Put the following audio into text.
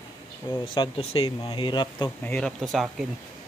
So sad to say, mahirap to. Mahirap to sa akin.